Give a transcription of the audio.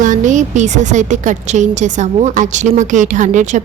కానీ పీసెస్ అయితే cut చేయించేసాము. Actually మాకు 800.